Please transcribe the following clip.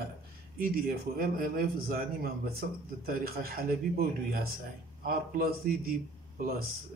EDF و LLF زانیمان بە تەریقە حەلەبی بەو دوو یاسای R plus D، D plus.